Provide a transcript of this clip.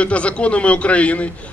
Та законами України.